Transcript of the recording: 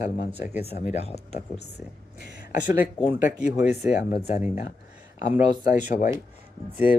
সালমান শাহকে সামিরা হত্যা করছে। আসলে কোনটা কি হয়েছে আমরা জানি না। আমরাও চাই সবাই যে।